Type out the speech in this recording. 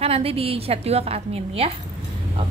Nanti di chat juga ke admin ya.